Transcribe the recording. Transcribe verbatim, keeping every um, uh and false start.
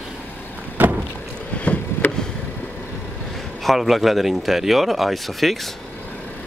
Half black leather interior, Isofix.